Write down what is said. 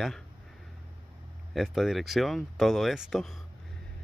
Esta dirección, todo esto.